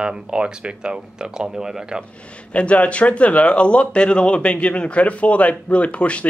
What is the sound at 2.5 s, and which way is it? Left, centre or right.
A man's voice, left.